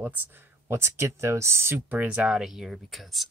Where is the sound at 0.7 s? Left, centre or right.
Right.